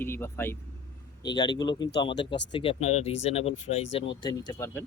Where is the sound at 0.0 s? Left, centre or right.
Centre.